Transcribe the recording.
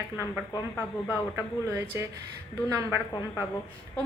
1 number কম পাবো, বা ওটা ভুল হয়েছে 2 নাম্বার কম পাবো। ও।